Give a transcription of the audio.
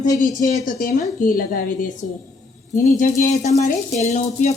થઈ ગઈ છે તો તેમાં ઘી લગાવી દેશું. ઘીની જગ્યાએ તમારે તેલનો ઉપયોગ.